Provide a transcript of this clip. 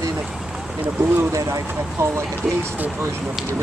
In a blue that I call like a tasteful version of the